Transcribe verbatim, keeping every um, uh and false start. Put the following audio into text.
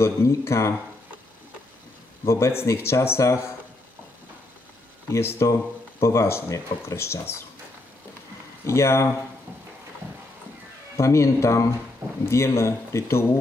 Tygodnika w obecnych czasach jest to poważny okres czasu. Ja pamiętam wiele tytułów.